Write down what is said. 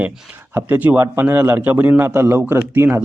हप्त्याची वाट पाहणाऱ्या लाडक्या बहिणींना आता लवकरच 3000.